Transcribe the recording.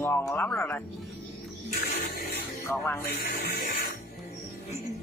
Ngon lắm rồi đây. Con ăn đi.